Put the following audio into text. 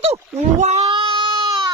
Wow!